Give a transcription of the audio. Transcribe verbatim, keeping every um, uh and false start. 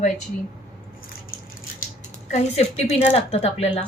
ठेवायची. काही सेफ्टी पिना लागतात आपल्याला.